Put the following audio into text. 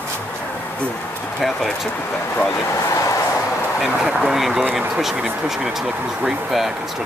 The path that I took with that project and kept going and going and pushing it and pushing it until it comes right back and starts.